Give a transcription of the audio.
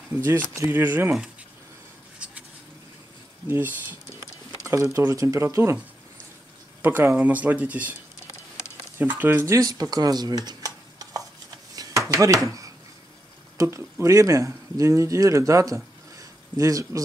Здесь три режима. Здесь показывает тоже температуру. Пока насладитесь тем, что здесь показывает. Смотрите, тут время, день недели, дата. Здесь.